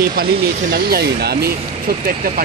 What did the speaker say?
পানি নিয়েছেন আমি জানি না, আমি ছোট্ট একটা।